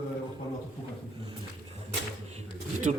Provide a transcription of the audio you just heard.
Odpaliła to pukać I tu.